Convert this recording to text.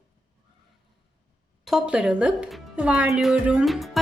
Toplar alıp yuvarlıyorum.